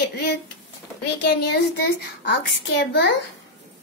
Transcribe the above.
We can use this aux cable.